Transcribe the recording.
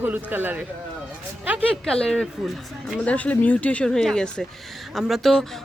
হলুদ কালারের, এক এক কালারের ফুল। আমাদের আসলে মিউটেশন হয়ে গেছে, আমরা তো।